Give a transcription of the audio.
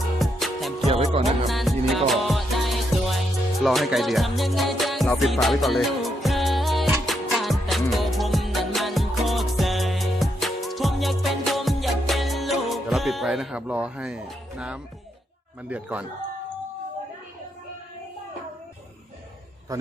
เกี่ยวไว้ก่อนนะครับ ทีนี้ก็ รอให้ไก่เดือด เราปิดฝาไว้ก่อนเลย เดี๋ยวเราปิดไว้นะครับ รอให้น้ำมันเดือดก่อน